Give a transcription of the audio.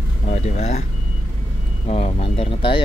O, di ba? O, mandar na tayo.